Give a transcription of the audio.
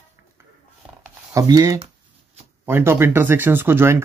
अब ये point of intersections को ज्वाइन।